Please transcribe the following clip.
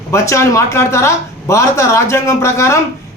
బచ్చా అని మాట్లాడతారా? భారత రాజ్యాంగం ప్రకారం